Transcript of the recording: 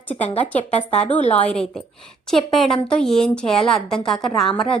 ఖచ్చితంగా చెప్పేస్తాడు లాయర్ అయితే. చెప్పేయడంతో ఏం చేయాలో అర్థం కాక రామరాజు.